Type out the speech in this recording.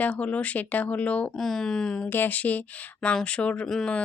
হলো সেটা হলো গ্যাসে মাংসর।